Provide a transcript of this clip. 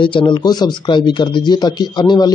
Channel को subscribe भी कर दीजिए ताकि आने वाली।